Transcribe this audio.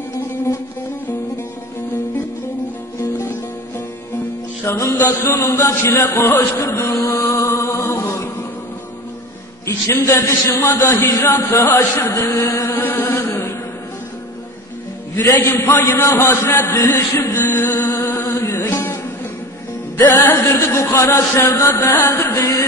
Sağımda solumda çile koşturdu. İçimde dışıma da hicran taşırdı. Yüreğim payına hasret düşürdü. Deldirdi bu kara sevda, deldirdi.